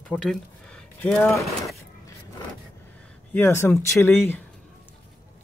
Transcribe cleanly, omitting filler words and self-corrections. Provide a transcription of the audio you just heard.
Put in here, yeah, some chili.